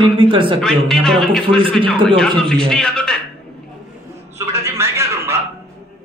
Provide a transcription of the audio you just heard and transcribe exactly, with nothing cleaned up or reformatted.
भी कर सकते हो। यहाँ पर आपको फुल स्क्रीन का भी ऑप्शन दिया है। या तो टेन। सो बेटा जी मैं क्या करूंगा?